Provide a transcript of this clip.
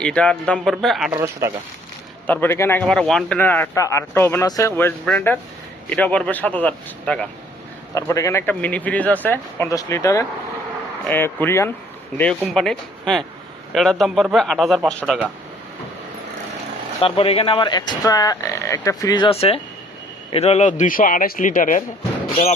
এটার দাম পড়বে 1800 টাকা। তারপর এখানে একেবারে 110-এর আরেকটা ওভেন আছে ওয়েস্ট ব্র্যান্ডের, এটা পড়বে 7000 টাকা। তারপর এখানে একটা মিনি ফ্রিজ আছে 50 লিটারের, কোরিয়ান ডেও কোম্পানির, হ্যাঁ, এটার দাম পড়বে 8500 টাকা। তারপর এখানে আবার এক্সট্রা একটা ফ্রিজ আছে, এটা হলো 228 লিটারের, এটা হলো।